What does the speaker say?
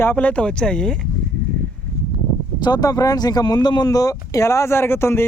చేపలు అయితే వచ్చాయి. చూద్దాం ఫ్రెండ్స్, ఇంకా ముందు ముందు ఎలా జరుగుతుంది.